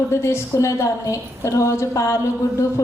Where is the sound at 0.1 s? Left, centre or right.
Left.